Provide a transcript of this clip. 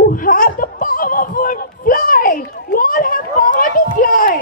You have the power to fly. You all have power to fly.